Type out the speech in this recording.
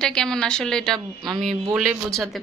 এটা কেমন আসলে এটা আমি বলে বোঝাতে।